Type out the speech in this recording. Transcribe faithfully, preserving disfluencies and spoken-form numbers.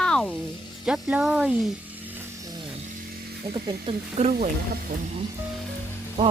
ว ยอดเลย อืม นี่ก็เป็นต้นกล้วยนะครับผม ก็